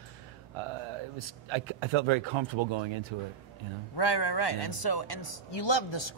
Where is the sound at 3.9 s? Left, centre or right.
Left.